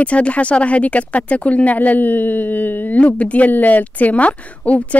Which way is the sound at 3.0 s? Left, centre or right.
Left.